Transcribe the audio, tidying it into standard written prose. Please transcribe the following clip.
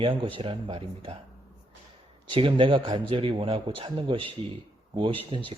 것이라는 말입니다. 지금 내가 간절히 원하고 찾는 것이 무엇이든지.